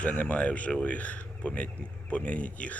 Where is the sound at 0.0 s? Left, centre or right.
Left.